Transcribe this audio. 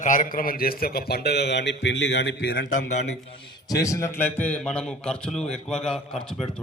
కార్యక్రమం చేస్తే ఒక పండుగ కానీ, పెళ్లి కానీ, పేరంటం కానీ చేసినట్లయితే మనము ఖర్చులు ఎక్కువగా ఖర్చు పెడుతూ.